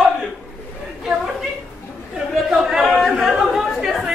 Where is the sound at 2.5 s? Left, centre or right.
Centre.